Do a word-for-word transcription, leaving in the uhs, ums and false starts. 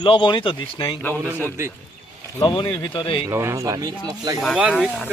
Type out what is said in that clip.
লবণই তো দিস নাই। লবণের মধ্যে। লবণের ভিতরেই। লবণ মিক্স মশলা। আবার মিক্স।